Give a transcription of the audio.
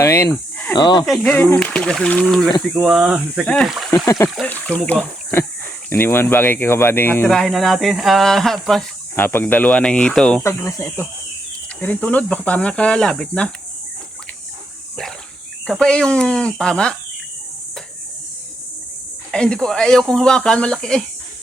Amin. Oo. Ang tigas ng lastiko ah. Sakit sa mukha. Hindi mo man bagay kay kabading Atirahin na natin. Ah, pas. Pagdalawa ng hito. Oh. Tagres na ito. Pero yung tunod, baka parang nakalabit na. Kapay yung tama. Ay, hindi ko, ayaw kong hawakan, malaki eh.